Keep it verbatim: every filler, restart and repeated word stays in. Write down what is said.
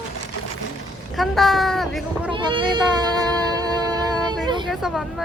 간다! 미국으로 갑니다. 미국에서 만나요.